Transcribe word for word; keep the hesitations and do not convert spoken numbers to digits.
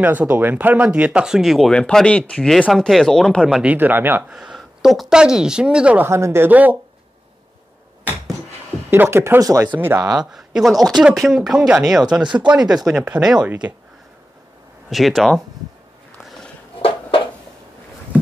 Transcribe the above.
면서도 왼팔만 뒤에 딱 숨기고 왼팔이 뒤에 상태에서 오른팔만 리드라면 똑딱이 이십 미터를 하는데도 이렇게 펼 수가 있습니다. 이건 억지로 편 게 아니에요. 저는 습관이 돼서 그냥 편해요, 이게. 아시겠죠?